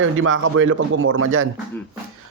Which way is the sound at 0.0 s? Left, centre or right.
Right.